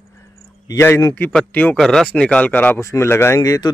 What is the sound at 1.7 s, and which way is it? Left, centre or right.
Speech, centre.